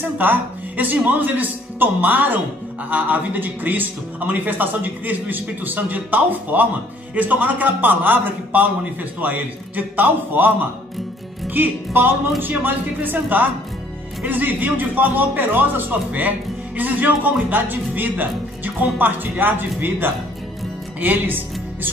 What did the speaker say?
Acrescentar. Esses irmãos, eles tomaram a vida de Cristo, a manifestação de Cristo do Espírito Santo de tal forma, eles tomaram aquela palavra que Paulo manifestou a eles, de tal forma que Paulo não tinha mais o que acrescentar. Eles viviam de forma operosa a sua fé, eles viviam uma comunidade de vida, de compartilhar de vida. Eles